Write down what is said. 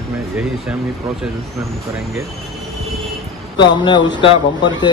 में यही सेम ही प्रोसेस उसमें हम करेंगे। तो हमने उसका बम्पर से।